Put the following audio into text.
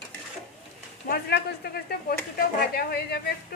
মশলা কষতে কষতে পোস্তটাও ভাজা হয়ে যাবে একটু।